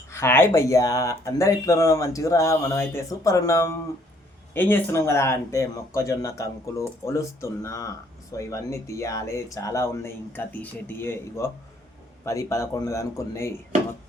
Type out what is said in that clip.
Hi భయ్యా, అందరు ఎట్లున్నారు? మంచిగా? మనమైతే సూపర్ ఉన్నాం. ఏం చేస్తున్నాం కదా అంటే మొక్కజొన్న కంకులు ఒలుస్తున్నా. సో ఇవన్నీ తీయాలి, చాలా ఉన్నాయి ఇంకా తీసేటియే. ఇగో 10-11 అనుకున్నాయి. మొత్తం.